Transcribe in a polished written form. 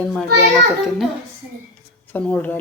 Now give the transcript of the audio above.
ಏನು ಮಾಡಲಿ ಅನ್ನಕತ್ತೀನಿ. ಸೊ ನೋಡ್ರಿ.